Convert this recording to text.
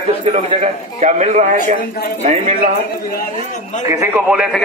Kilo की जगह क्या मिल रहा है? क्या नहीं मिल रहा है? किसी को बोले थे।